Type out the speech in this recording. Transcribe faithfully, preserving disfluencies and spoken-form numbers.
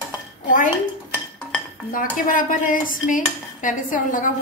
Oil ना के बराबर है इसमें, पहले से ऑयल लगा हुआ।